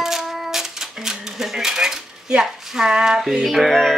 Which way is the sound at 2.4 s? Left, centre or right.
Centre.